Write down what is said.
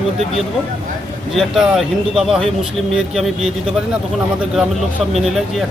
মধ্যে বিয়ে দেবো, যে একটা হিন্দু বাবা হয়ে মুসলিম মেয়েরকে আমি বিয়ে দিতে পারি না। তখন আমাদের গ্রামের লোক সব মেনে নেয় যে।